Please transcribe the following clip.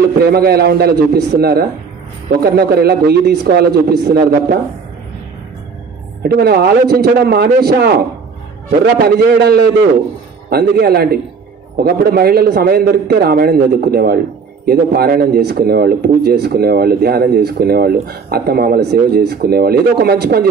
ప్రేమగా ఎలా ఉండాలో చూపిస్తున్నారా? ఒకరినొకరు ఎలా గొయ్యి తీసుకోవాలో చూపిస్తున్నారు తప్ప. అంటే మనం ఆలోచించడం మానేశాం, బుర్ర పనిచేయడం లేదు. అందుకే అలాంటి ఒకప్పుడు మహిళలు సమయం దొరికితే రామాయణం చదువుకునేవాళ్ళు, ఏదో పారాయణం చేసుకునేవాళ్ళు, పూజ చేసుకునేవాళ్ళు, ధ్యానం చేసుకునేవాళ్ళు, అత్తమామల సేవ చేసుకునేవాళ్ళు, ఏదో ఒక మంచి పని.